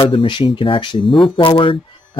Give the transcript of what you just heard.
the machine can actually move forward.